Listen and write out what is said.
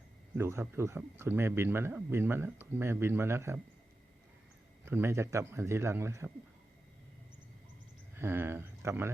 ดูครับดูครับ คุณแม่บินมาแล้ว บินมาแล้ว คุณแม่บินมาแล้วครับ คุณแม่จะกลับมาที่รังแล้วครับ กลับมาแล้ว